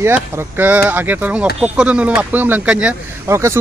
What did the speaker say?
Odokké ager tarung okko okko dun nolum appíngém léngkanyé. Odokké.